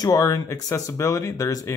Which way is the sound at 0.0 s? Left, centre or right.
Left.